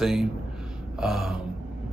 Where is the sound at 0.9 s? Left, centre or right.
Centre.